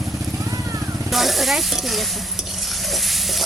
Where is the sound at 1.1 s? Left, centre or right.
Centre.